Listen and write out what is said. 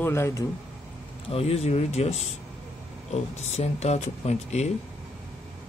What will I do? I'll use the radius of the center to point A.